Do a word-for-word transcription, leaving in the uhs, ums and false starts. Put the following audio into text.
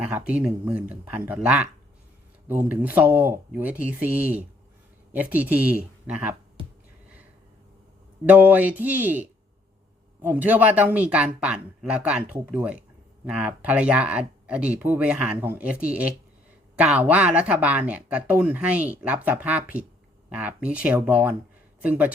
นะครับที่ หมื่นหนึ่งพัน ดอลลาร์ รวมถึงโซ U S T C F T T นะครับ โดยที่ผมเชื่อว่าต้องมีการปั่นแล้วก็การทุบด้วยนะครับภรรยาอดีตผู้บริหารของ F T X กล่าวว่ารัฐบาลเนี่ยกระตุ้นให้รับสภาพผิดนะครับมิเชลบอนซึ่ง